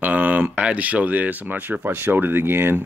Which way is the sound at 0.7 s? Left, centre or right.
Right.